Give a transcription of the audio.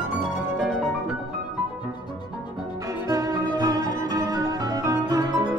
(no speech)